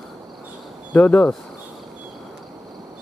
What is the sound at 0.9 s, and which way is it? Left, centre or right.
Speech, left.